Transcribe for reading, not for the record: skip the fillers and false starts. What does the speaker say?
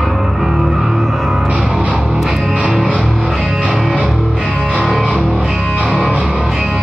(no speech)